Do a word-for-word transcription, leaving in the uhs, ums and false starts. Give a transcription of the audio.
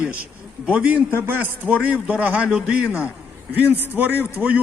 Бо Він тебе створив, дорога людина. Він створив твою.